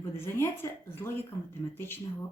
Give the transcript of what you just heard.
Буде заняття з логіко-математичного.